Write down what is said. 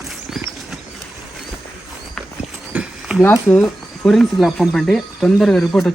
Glass forensic lab పంపండి, తొందరగా report.